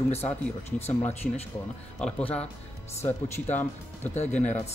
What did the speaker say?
70. ročník, jsem mladší než on, ale pořád se počítám do té generace.